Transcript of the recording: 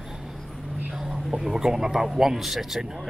But they were going about one sitting.